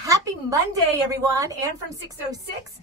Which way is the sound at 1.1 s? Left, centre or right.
Centre.